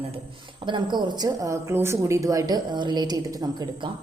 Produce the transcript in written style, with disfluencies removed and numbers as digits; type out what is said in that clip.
അപ്പോൾ നമുക്ക് കുറച്ച് ക്ലൂസ് കൂടി ഇതുമായിട്ട് റിലേറ്റ് ചെയ്തിട്ട് നമുക്ക് എടുക്കാം.